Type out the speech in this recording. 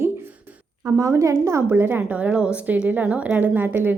അമ്മാവൻ രണ്ട് ആൺപിള്ളേരാണ് കേട്ടോ. ഒരാൾ ഓസ്ട്രേലിയയിലാണ്, ഒരാൾ നാട്ടിലുണ്ട്.